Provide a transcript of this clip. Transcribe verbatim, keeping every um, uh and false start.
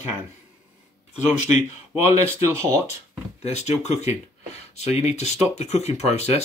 Can. Because obviously while they're still hot, they're still cooking. So you need to stop the cooking process.